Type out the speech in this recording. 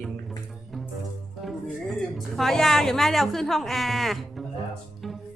พอยางเดี๋ยวแม่เดี๋ยวขึ้นห้องแอร์